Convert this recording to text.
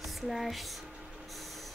Slash.